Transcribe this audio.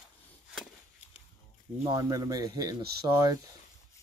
9mm hit in the side.